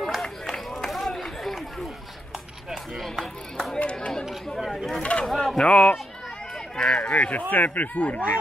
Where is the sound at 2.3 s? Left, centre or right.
Centre.